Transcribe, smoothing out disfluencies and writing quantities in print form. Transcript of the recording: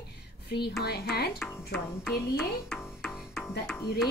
Free hand drawing के लिए। The